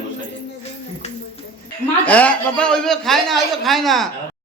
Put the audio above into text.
হ্যাঁ বাবা, ওইভাবে খায় না, ওইভাবে খায় না।